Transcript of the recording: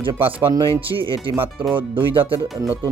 যে 55 ইঞ্চি, এটি মাত্র 2 দাঁতের নতুন।